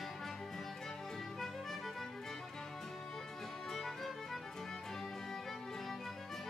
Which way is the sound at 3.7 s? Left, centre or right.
Centre.